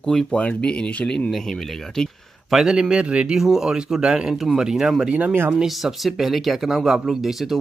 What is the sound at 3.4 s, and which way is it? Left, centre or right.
Speech, centre.